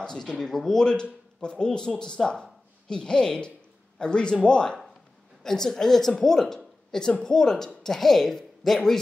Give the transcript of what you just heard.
So he's going to be rewarded with all sorts of stuff. He had a reason why. And it's important. It's important to have that reason.